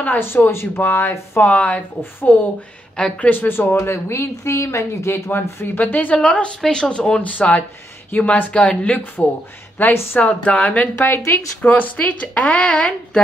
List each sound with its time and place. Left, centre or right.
0.0 s speech: left
1.5 s speech: left
2.0 s speech: left
3.7 s speech: left; by 9.0 s centre
9.8 s speech: left
10.1 s speech: left
11.0 s speech: left; by 13.2 s centre